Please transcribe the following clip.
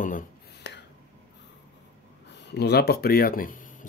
Но запах приятный.